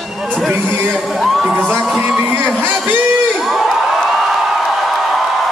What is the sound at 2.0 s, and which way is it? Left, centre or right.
Music, centre.